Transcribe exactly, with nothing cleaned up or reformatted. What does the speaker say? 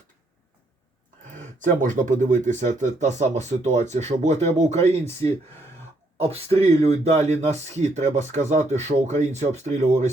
Це можна подивитися, та, та сама ситуація, що було. Треба, українці обстрілюють далі на схід. Треба сказати, що українці обстрілювали.